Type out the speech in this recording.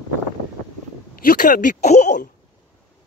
You cannot be cool.